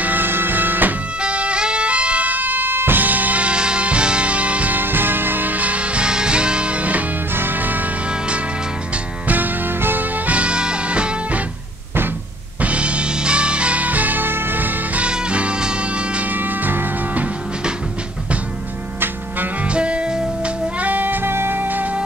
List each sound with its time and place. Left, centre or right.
0.0 s music: right
1.2 s music: right
4.7 s music: right
7.3 s music: right
9.3 s music: right
12.6 s music: right
15.0 s music: right
16.3 s music: right
19.7 s music: right
20.9 s music: right